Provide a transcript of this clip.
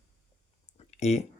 Et.